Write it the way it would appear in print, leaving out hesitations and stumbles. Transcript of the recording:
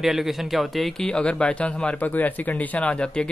allocation क्या होती है कि अगर बाय चांस हमारे पास कोई ऐसी कंडीशन आ जाती है कि